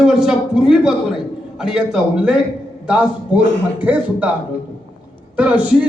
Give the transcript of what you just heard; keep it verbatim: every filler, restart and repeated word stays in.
वर्षापूर्वीपासून आहे आणि याचा उल्लेख दासबोध मध्ये सुद्धा आढळतो. तर अशी.